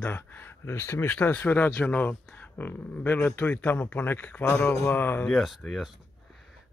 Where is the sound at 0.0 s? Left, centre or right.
Left.